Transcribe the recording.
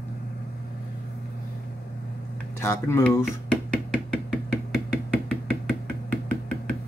Tap and move.